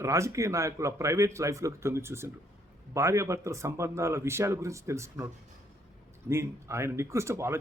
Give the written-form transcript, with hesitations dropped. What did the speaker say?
రాజకీయ నాయకుల ప్రైవేట్ లైఫ్లోకి తొంగి చూసిండ్రు. భార్యాభర్తల సంబంధాల విషయాల గురించి తెలుసుకున్నాడు. ఆయన నికృష్టపు ఆలోచన.